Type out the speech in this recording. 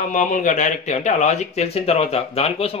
మామూలుగా డైరెక్ట్ అంటే ఆ లాజిక్ తెలిసిన తర్వాత దానికోసం.